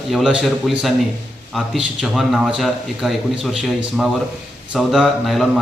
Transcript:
येवला शहर पोलिसांनी आतिश चव्हाण नावाच्या एका 19 वर्षीय इसमावर 14 नायलॉन.